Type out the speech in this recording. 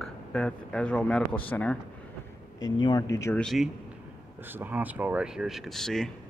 Beth Israel Medical Center in Newark, New Jersey. This is the hospital right here, as you can see.